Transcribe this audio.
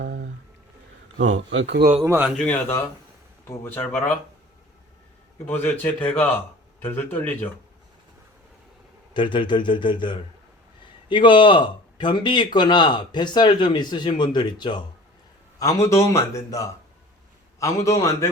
그거 음악 안 중요하다. 뭐 잘 봐라. 이거 보세요. 제 배가 덜덜 떨리죠. 덜덜덜덜덜덜. 이거 변비 있거나 뱃살 좀 있으신 분들 있죠. 아무 도움 안 된다. 아무 도움 안 되고.